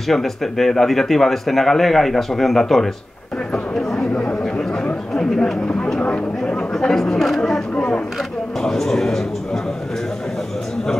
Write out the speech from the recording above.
Da directiva de Escena Galega e da Asociación de Actores.